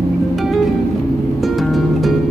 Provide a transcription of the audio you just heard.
(no speech)